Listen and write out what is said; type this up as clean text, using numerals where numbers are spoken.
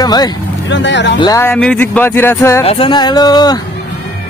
है। ला music बजिरहेछ। Hello.